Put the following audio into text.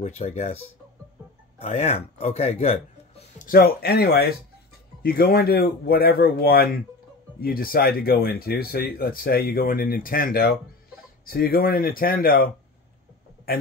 Which I guess I am. Okay, good. So anyways, you go into whatever one you decide to go into. So let's say you go into Nintendo. So you go into Nintendo, and